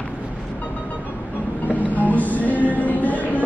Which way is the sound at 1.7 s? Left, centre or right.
Left.